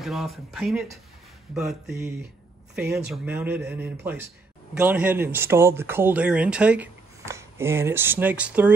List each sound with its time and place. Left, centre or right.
0.0 s speech: centre